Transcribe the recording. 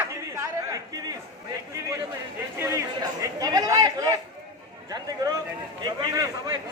21, 21, 21, 21, 21, 21.